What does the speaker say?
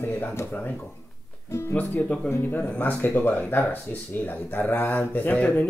Que canto flamenco. Más que yo toco la guitarra. Más que toco la guitarra, sí, la guitarra empecé. Siempre.